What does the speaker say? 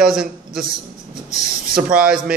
Doesn't surprise me.